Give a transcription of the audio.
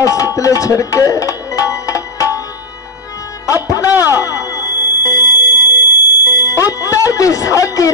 शीतले छोड़ के अपना उत्तर दिशा की।